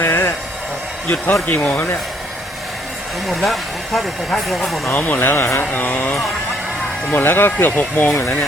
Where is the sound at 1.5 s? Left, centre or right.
Centre.